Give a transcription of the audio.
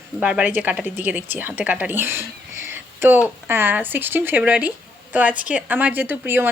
বারবার এই যে কাটারির দিকে দেখছি, হাতে কাটারি। তো 16 ফেব্রুয়ারি, তো আজকে আমার যেহেতু প্রিয়।